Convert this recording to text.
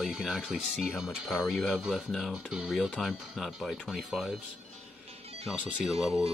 You can actually see how much power you have left now to real time, not by 25s. You can also see the level of